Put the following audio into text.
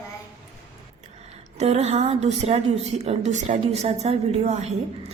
तर हा दुसऱ्या दिवसाचा व्हिडिओ आहे.